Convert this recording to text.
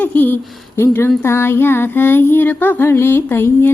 என்றும் தாயாக இருப்பவளே தையல்.